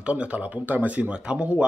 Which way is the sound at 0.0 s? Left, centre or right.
Right.